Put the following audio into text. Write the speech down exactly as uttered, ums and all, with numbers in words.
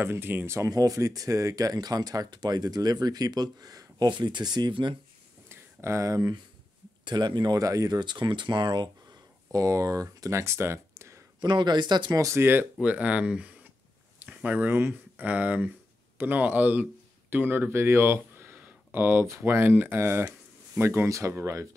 seventeen. So I'm hopefully to get in contact by the delivery people, hopefully this evening, um, to let me know that either it's coming tomorrow or the next day. But no, guys, that's mostly it with um my room. Um, but no, I'll do another video of when uh, my guns have arrived.